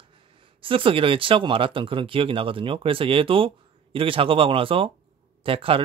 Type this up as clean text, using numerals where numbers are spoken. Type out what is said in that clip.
쓱쓱 이렇게 칠하고 말았던 그런 기억이 나거든요. 그래서 얘도 이렇게 작업하고 나서 데칼을.